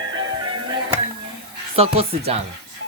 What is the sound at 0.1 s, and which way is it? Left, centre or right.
Music, centre.